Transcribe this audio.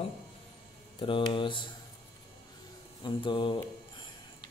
Terus untuk